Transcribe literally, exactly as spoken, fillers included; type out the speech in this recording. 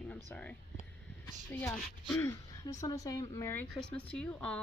I'm sorry. But yeah, I just want to say Merry Christmas to you all.